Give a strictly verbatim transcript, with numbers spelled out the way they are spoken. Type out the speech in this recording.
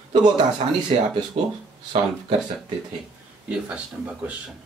तो बहुत आसानी से आप इसको सॉल्व कर सकते थे। ये first number question.